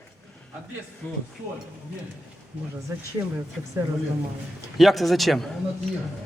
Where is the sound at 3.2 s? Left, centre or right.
Right.